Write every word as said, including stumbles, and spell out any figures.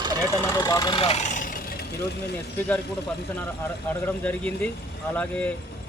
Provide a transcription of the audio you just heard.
పర్యటనలో భాగంగా ఈరోజు మేము ఎస్పీ గారికి కూడా పర్మిషన్ అడగడం జరిగింది. అలాగే.